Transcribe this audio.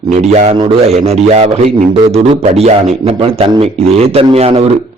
நெடியானோடு எனறியா வகை நின்றதொரு படியானை. என்ன பண்ண தன்மை, இதே தன்மையானவர்.